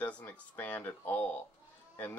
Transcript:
Doesn't expand at all. And